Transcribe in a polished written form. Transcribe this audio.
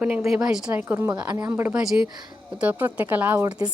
पण एकदा ही भाजी ट्राय करून बघा. आणि आंबट भाजी तर प्रत्येकाला आवडतेच.